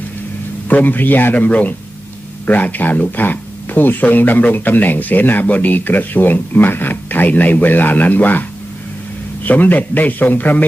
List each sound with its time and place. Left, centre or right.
0.7 s speech: left